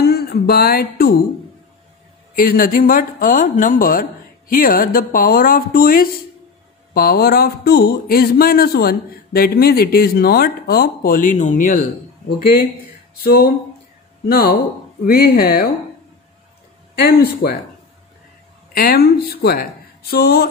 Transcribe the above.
1 by 2 is nothing but a number. Here the power of 2 is minus 1. That means it is not a polynomial. Okay, so now we have m square. M square. So